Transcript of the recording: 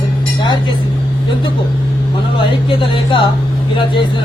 తయారు చేసింది. ఎందుకు? మనలో ఐక్యత లేక ఇలా చేసిన.